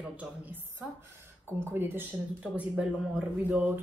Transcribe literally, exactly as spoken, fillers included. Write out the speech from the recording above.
L'ho già messo. Comunque vedete, scende tutto così bello morbido.